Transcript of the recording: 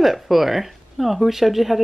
That for? Oh, who showed you how to